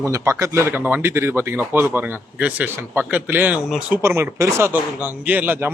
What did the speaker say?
கொஞ்சம் பக்கத்துல இருக்க அந்த வண்டி தெரியுது பார்த்தீங்களா, போது பாருங்க. கேஸ் ஸ்டேஷன் பக்கத்துலேயே இன்னொரு சூப்பர் மார்க்கெட் பெருசாக திறந்துருக்காங்க. இங்கேயே எல்லாம்.